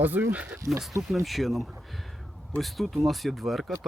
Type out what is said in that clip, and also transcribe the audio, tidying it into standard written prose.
Показую наступним чином. Ось тут у нас є дверка.